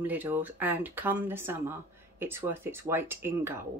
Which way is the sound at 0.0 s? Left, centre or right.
Centre.